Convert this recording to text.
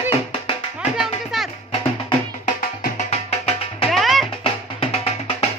आ जा उनके साथ। क्या?